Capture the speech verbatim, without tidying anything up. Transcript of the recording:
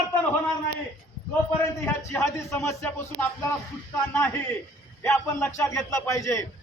परिवर्तन होणार नाही तोपर्यंत ह्या जिहादी समस्यापासून आपल्याला सुटका नाही, हे आपण लक्षात घेतलं पाहिजे.